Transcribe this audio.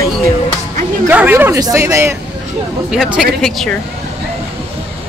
Girl, you don't just say that. We have to take a picture.